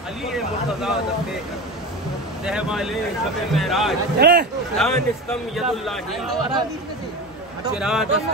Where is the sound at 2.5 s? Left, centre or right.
Centre.